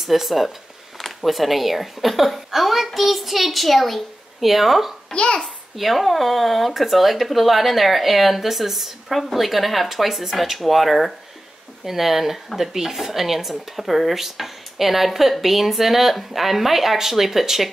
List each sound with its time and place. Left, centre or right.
0.0 s speech: centre
4.4 s speech: centre
5.1 s a child's voice: left
5.8 s speech: centre